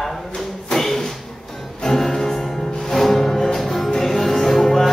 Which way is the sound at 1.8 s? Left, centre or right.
Centre.